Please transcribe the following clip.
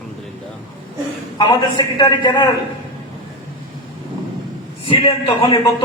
আমাদের secretary general ছিলেন তখন।